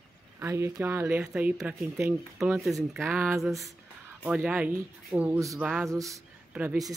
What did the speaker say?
Aí aqui é um alerta aí para quem tem plantas em casas, olhar aí os vasos para ver se